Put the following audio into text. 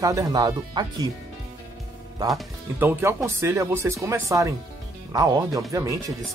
Encadernado aqui, tá? Então o que eu aconselho é vocês começarem na ordem, obviamente, edição.